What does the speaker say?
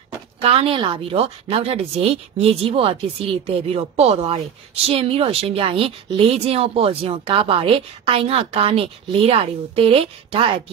ကားနဲ့လာပြီးတော့နောက်ထပ်တစ်ကြိမ်မြေကြီးပေါ်ကပစ္စည်းတွေသယ်ပြီးတော့ပေါ့သွားတယ်။ရှင်ပြီးတော့ရှင်းပြရင်လေးခြင်းရောပေါ့ခြင်းရောကားပါတယ်။အိုင်ကကားနဲ့လေးတာတွေကိုသယ်တယ်။ဒါအ